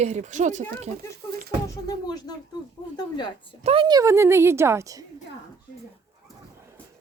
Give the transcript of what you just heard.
Вигріб. Що це таке? Ти ж колись сказала, що не можна тут повдавлятися. Та ні, вони не їдять. Їдять, їдять.